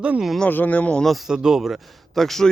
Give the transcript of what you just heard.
Да, ну, у нас же нема, у нас все добре. Так що.